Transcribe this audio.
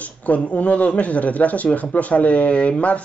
Con 1 o 2 meses de retraso, si por ejemplo sale en marzo,